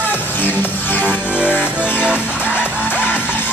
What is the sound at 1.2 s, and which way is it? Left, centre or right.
Music, centre.